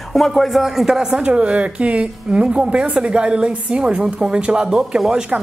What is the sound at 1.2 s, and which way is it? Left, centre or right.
A woman's voice, right.